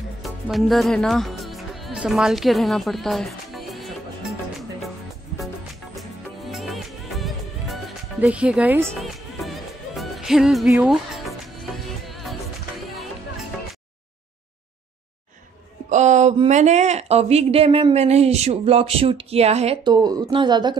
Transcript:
बंदर है ना, संभाल के रहना पड़ता है। देखिए गाइस, हिल व्यू। मैंने वीकडे में व्लॉग शूट किया है तो उतना ज़्यादा।